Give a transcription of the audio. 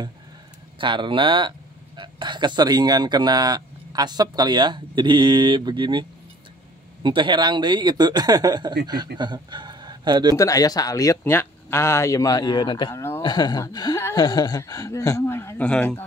Karena keseringan kena asap kali ya, jadi begini. Henteu herang deui gitu. Aduh, enten aya saalit nya. Ah, ieu mah ieu nanti. Halo. Nuhun.